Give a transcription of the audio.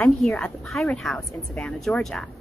I'm here at the Pirate House in Savannah, Georgia.